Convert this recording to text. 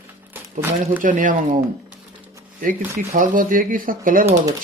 तो मैंने सोचा नया मंगाऊँ। एक इसकी खास बात यह है कि इसका कलर बहुत अच्छा।